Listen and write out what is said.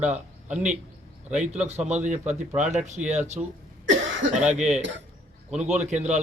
అన్ని రైతులకు సంబంధించిన ప్రతి ప్రోడక్ట్స్ చేయవచ్చు. అలాగే కొనుగోలు కేంద్రాలు.